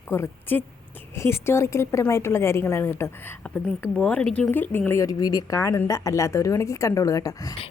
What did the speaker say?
കുറച്ച് ഹിസ്റ്റോറിക്കൽ പരമായിട്ടുള്ള കാര്യങ്ങളാണ് കേട്ടോ. അപ്പോൾ നിങ്ങൾക്ക് ബോറടിക്കുമെങ്കിൽ നിങ്ങൾ ഈ ഒരു വീഡിയോ കാണണ്ട, അല്ലാത്തവർ വേണമെങ്കിൽ കണ്ടോളൂ കേട്ടോ.